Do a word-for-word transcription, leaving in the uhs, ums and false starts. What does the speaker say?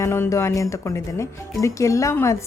ನಾನೊಂದು ಆನಿಯನ್ ತಗೊಂಡಿದ್ದೇನೆ. ಇದಕ್ಕೆಲ್ಲ.